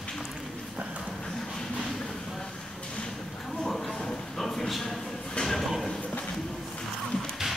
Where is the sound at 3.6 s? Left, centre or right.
Centre.